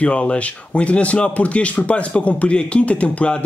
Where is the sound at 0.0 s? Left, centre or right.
Left.